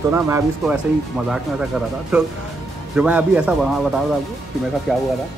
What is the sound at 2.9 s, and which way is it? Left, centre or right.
Speech, centre.